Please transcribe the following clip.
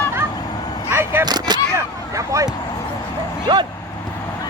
ไอ้เก็บเนี่ยอย่าปล่อย โยน